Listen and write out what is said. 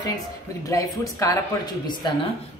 Friends, మీకు dry fruits కారపొడి చూపిస్తాను.